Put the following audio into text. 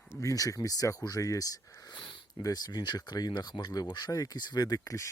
В інших місцях вже є, десь в інших країнах, можливо, ще якісь види кліщів.